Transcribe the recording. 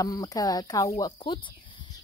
ካወቅኩት።